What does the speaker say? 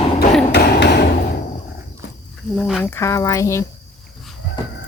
มุงหลังคาไว้แฮง